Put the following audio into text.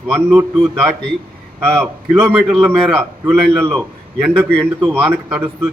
1, 2 దాటి కిలోమీటర్ల మేర క్యూ లైన్లలో ఎండకు ఎండుతూ వానకు తడుస్తూ.